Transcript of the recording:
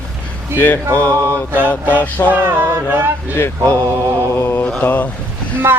Piechota ta szara piechota.